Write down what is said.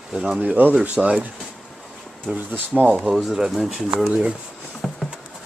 Then on the other side, there's the small hose that I mentioned earlier.